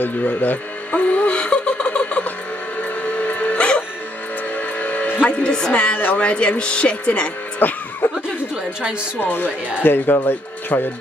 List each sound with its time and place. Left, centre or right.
0.0 s music: left; by 3.8 s centre
4.6 s music: left
5.4 s a woman's voice: centre
8.0 s speech: left
9.2 s speech: left
10.7 s speech: left